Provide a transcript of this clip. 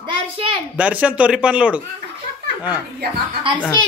Darshan తొర్రి పనులోడు.